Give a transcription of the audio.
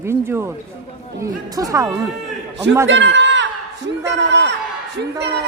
민주 이 투사의 엄마들은 중단하라! 중단하라!